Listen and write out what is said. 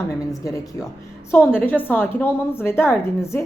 Gerekiyor. Son derece sakin olmanız ve derdinizi